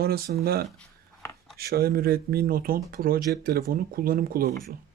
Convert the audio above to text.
Sonrasında Xiaomi Redmi Note 10 Pro cep telefonu kullanım kılavuzu.